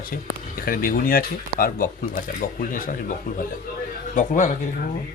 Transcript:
আছে, এখানে বেগুনি আছে আর বকফুল ভাজা। বকফুল নিয়ে এসে আছে, বকফুল ভাজা। বকফুল ভাজা কি?